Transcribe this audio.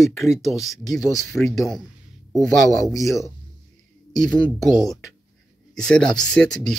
Create us, give us freedom over our will. Even God, He said, I've set before.